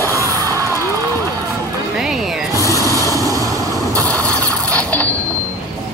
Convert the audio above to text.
Man.